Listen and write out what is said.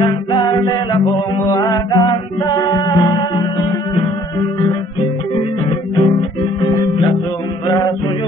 Cantarle la pongo a cantar. La sombra soy yo.